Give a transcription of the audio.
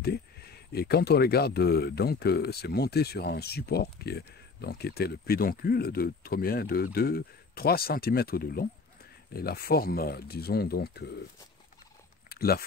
Et quand on regarde, donc, c'est monté sur un support qui était le pédoncule de combien? De 2, 3 cm de long. Et la forme, disons donc, la